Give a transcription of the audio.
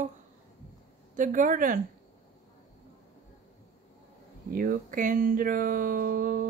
The garden. You can draw.